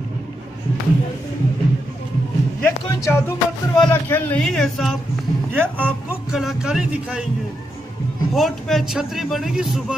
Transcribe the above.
ये कोई जादू मंत्र वाला खेल नहीं है साहब, ये आपको कलाकारी दिखाएंगे। होठ पे छतरी बनेगी सुबह।